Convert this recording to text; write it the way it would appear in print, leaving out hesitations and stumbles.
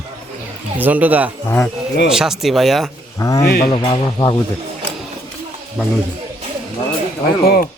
জন্টুদা। হ্যাঁ। শাস্তি ভাইয়া। হ্যাঁ, ভালো ভালো ভালো ভালো।